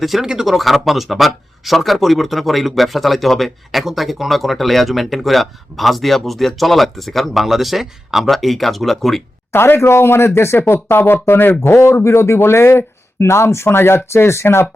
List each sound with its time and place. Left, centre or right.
0.0 s speech: centre
9.5 s a man's voice: left